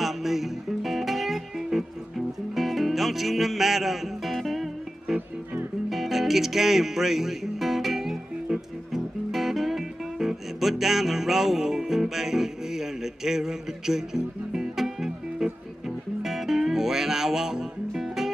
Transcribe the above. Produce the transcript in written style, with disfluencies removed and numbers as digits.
Me. Don't seem to matter. The kids can't breathe. They put down the road, baby, and they tear up the tree. When I walk.